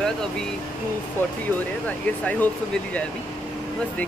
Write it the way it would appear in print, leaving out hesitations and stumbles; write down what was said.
तो अभी 2:40 हो रहे हैं, तो I guess I hope so मिल ही जाए अभी। बस देख।